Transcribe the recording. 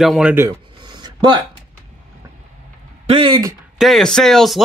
Don't want to do. But big day of sales.